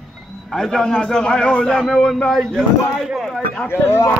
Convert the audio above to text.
I done, I own them, I own by you. You lie, man. You lie.